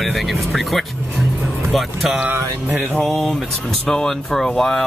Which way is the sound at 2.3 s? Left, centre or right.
Right.